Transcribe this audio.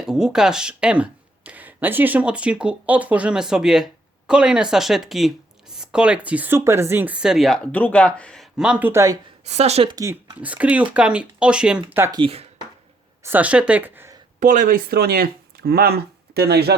Łukasz M. Na dzisiejszym odcinku otworzymy sobie kolejne saszetki z kolekcji Super Zinc, seria druga. Mam tutaj saszetki z kryjówkami, 8 takich saszetek. Po lewej stronie mam te najrzadsze.